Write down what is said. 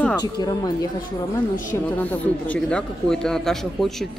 Супчики рамен. Я хочу рамен, но с чем-то вот надо выбрать. Супчик, да, какой-то. Наташа хочет.